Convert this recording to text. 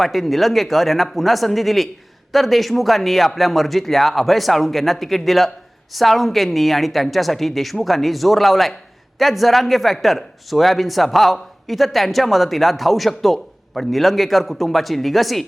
पाटील निलंगेकर यांना पुन्हा संधी दिली, तर देशमुखांनी आपल्या मर्जीतल्या अभय साळुंकेंना तिकीट दिलं. साळुंकेंनी आणि त्यांच्यासाठी देशमुखांनी जोर लावलाय. त्यात जरांगे फॅक्टर, सोयाबीनचा भाव इथं त्यांच्या मदतीला धावू शकतो. पण निलंगेकर कुटुंबाची लिगसी.